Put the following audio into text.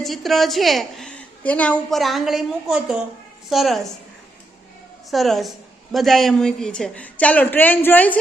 ચિત્ર છે તેના ઉપર આંગળી મૂકો તો. સરસ સરસ, બધાએ મૂકી છે. ચાલો, ટ્રેન જોઈ છે.